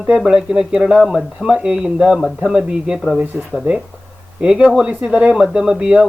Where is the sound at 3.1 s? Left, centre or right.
Right.